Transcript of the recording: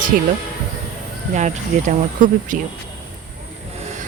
ছিল, আর যেটা আমার খুবই প্রিয়।